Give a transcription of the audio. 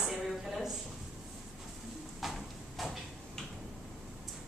Serial killers.